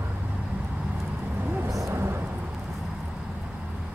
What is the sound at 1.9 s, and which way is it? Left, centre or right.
Thunder, right.